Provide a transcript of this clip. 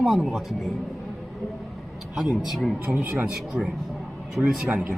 하는 것 같은데. 하긴 지금 점심시간 직후에 졸릴 시간이긴.